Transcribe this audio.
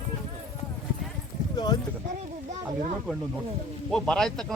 ಅಲ್ಲಿರ್ಬೇಕು ಹಣ್ಣು ನೋಡಿ. ಓ ಬರ.